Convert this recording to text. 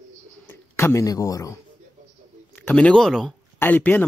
Kamene Goro. Kamene Goro alipeana.